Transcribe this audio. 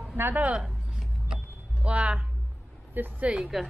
拿到了，哇，就是这一个。